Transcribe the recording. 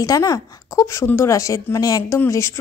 এটা না খুব সুন্দর আসে, মানে একদম।